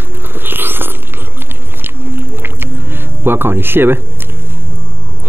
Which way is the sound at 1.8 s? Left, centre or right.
Right.